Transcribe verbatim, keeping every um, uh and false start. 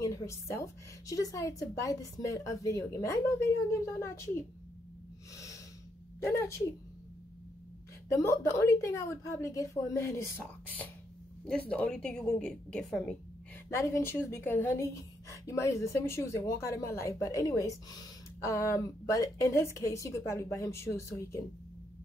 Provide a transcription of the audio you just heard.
In herself, she decided to buy this man a video game. And I know video games are not cheap. They're not cheap. The mo the only thing I would probably get for a man is socks. This is the only thing you're gonna get, get from me. Not even shoes, because honey, you might use the same shoes and walk out of my life. But anyways, um, but in his case, you could probably buy him shoes so he can.